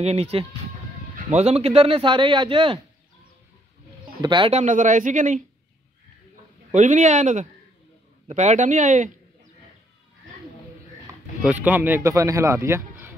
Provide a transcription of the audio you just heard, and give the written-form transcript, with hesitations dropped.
नीचे मौसम किधर ने सारे? अज दोपहर टाइम नज़र आए सी कि नहीं? कोई भी नहीं आया नज़र, दोपहर टाइम नहीं आए। तो इसको हमने एक दफ़ा नहला दिया।